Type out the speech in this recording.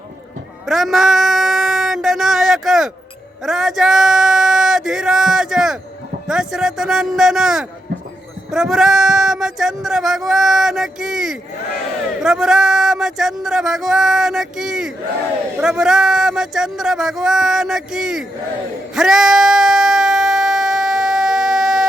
ब्रह्मांड नायक राजाधिराज दशरथ नंदन प्रभु रामचंद्र भगवान की, प्रभु रामचंद्र भगवान की, प्रभु रामचंद्र भगवान की. हरे.